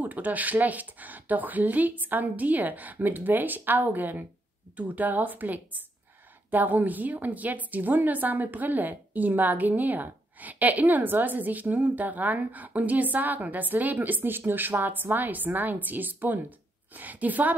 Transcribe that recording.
Oder schlecht, doch liegt's an dir, mit welch Augen du darauf blickst. Darum hier und jetzt die wundersame Brille, imaginär. Erinnern soll sie sich nun daran und dir sagen, das Leben ist nicht nur schwarz-weiß, nein, sie ist bunt. Die Farbe